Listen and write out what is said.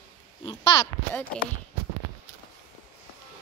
4. Oke.